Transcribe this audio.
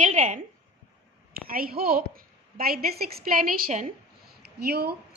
Children, I hope by this explanation you